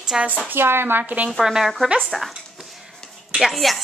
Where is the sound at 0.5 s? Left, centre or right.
Right.